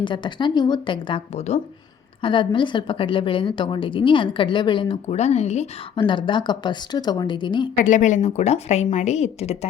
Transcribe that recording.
ಆದ ತಕ್ಷಣ ನೀವು ತೆಗೆದಾಕ್ಬೋದು. ಅದಾದಮೇಲೆ ಸ್ವಲ್ಪ ಕಡಲೆಬೇಳೆನೂ ತೊಗೊಂಡಿದ್ದೀನಿ. ಅದು ಕಡಲೆಬೇಳೆನೂ ಕೂಡ ನಾನಿಲ್ಲಿ ಒಂದು ಅರ್ಧ ಕಪ್ಪಷ್ಟು ತೊಗೊಂಡಿದ್ದೀನಿ. ಕಡಲೆಬೇಳೆನೂ ಕೂಡ ಫ್ರೈ ಮಾಡಿ ಎತ್ತಿಡ್ತಾ.